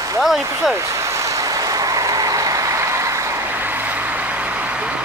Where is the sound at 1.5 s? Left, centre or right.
Right.